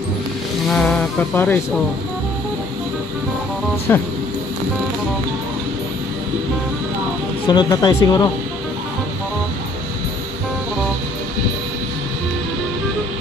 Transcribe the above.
Mga kapares, oh. Sunod na tayo siguro.